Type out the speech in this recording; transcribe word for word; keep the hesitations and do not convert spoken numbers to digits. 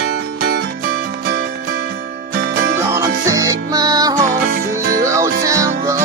I'm gonna take my horse to the old town road.